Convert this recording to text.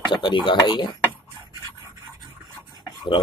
अच्छा तरीका है ये।